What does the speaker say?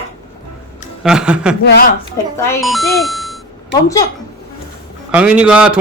뭐야? 104일이지? 멈춰! 강윤이가.